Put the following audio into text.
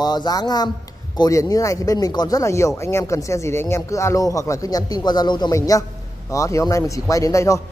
Dáng cổ điển như này thì bên mình còn rất là nhiều. Anh em cần xe gì thì anh em cứ alo hoặc là cứ nhắn tin qua Zalo cho mình nhá. Đó, thì hôm nay mình chỉ quay đến đây thôi.